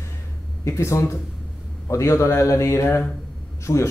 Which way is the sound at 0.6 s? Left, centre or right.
Left.